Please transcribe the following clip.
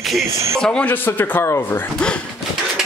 Keys. Someone just flipped your car over.